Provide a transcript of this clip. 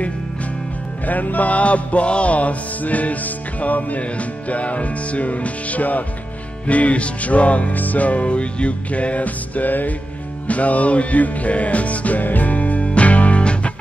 And my boss is coming down soon, Chuck. He's drunk, so you can't stay. No, you can't stay.